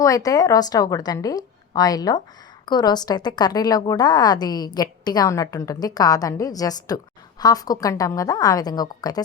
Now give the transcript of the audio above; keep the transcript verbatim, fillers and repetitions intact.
అయితే రోస్ట్ అవ్వకూడదండి ఆయిల్లో. ఎక్కువ రోస్ట్ అయితే కర్రీలో కూడా అది గట్టిగా ఉన్నట్టు ఉంటుంది. కాదండి, just half cook అంటాం కదా, ఆ విధంగా కుక్ అయితే.